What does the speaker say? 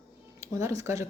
Вона розкаже.